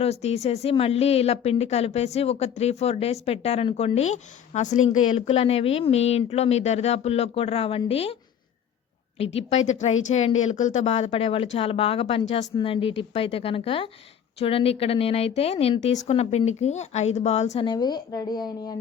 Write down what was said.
రోజు తీసేసి మళ్ళీ ఇలా పిండి కలిపేసి ఒక 3-4 డేస్ పెట్టారనుకోండి, అసలు ఇంకా ఎలుకలు అనేవి మీ ఇంట్లో మీ దరిదాపుల్లో కూడా రావండి. ఈ టిప్ అయితే ట్రై చేయండి. ఎలుకలతో బాధపడే వాళ్ళు చాలా బాగా పనిచేస్తుందండి ఈ టిప్ అయితే కనుక. చూడండి, ఇక్కడ నేను తీసుకున్న పిండికి 5 బాల్స్ అనేవి రెడీ అయినాయి.